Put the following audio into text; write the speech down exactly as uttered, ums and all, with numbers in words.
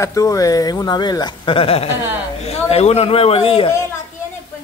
Estuve en una vela. No, en uno nuevo día. Vela tiene, pues.